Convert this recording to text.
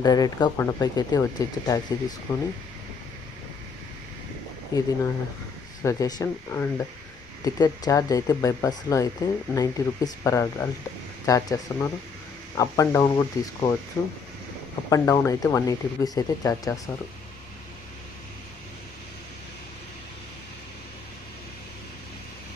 డైరెక్ట్గా కొండపైకి అయితే వచ్చేయచ్చు ట్యాక్సీ తీసుకొని. ఇది నా suggestion. And ticket charge అయితే బైపాస్లో అయితే 90 rupees per adult charge చేస్తున్నారు. Up and down కూడా తీసుకోవచ్చు. Up and down అయితే 180 రూపీస్ అయితే ఛార్జ్ చేస్తారు.